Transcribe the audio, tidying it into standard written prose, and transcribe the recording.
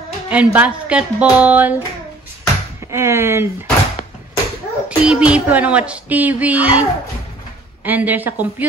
And basketball. And TV if you wanna watch TV. And there's a computer.